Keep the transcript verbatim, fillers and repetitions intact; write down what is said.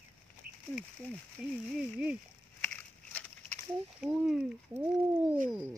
Ui, ui, ui, ui. Ui, ui.